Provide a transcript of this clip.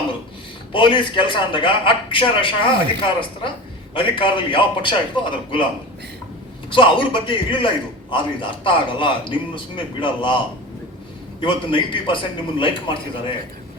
Police ಕೆಲಸ ಅಂದಾಗ ಅಕ್ಷರಶಃ ಅಧಿಕಾರಸ್ಥರ, ಅಧಿಕಾರದಲ್ಲಿ ಯಾವ ಪಕ್ಷ ಇರ್ತೋ ಅದರ ಗುಲಾಮರು. ಸೊ ಅವ್ರ ಬಗ್ಗೆ ಇರಲಿಲ್ಲ ಇದು. ಆದ್ರೆ ಇದು ಅರ್ಥ ಆಗಲ್ಲ, ನಿಮ್ಮನ್ನು ಸುಮ್ಮನೆ ಬಿಡಲ್ಲ. ಇವತ್ತು 90% ನಿಮ್ಮನ್ನು ಲೈಕ್ ಮಾಡ್ತಿದ್ದಾರೆ.